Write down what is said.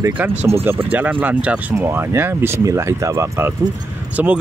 Semoga berjalan lancar semuanya. Bismillahirrahmanirrahim. Semoga.